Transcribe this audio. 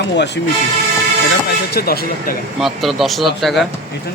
Washing machine, এটা price হচ্ছে 10,000 টাকা। মাত্র 10,000 টাকা। এটা।